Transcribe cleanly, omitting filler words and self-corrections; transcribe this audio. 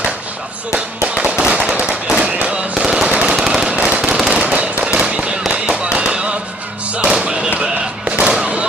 Сжав зубы, вперед, за ВДВ. Стремительный полет за ВДВ.